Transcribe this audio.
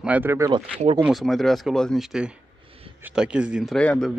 Mai trebuie luat. Oricum o să mai trebuiască luați niște ștacheți dintre aia de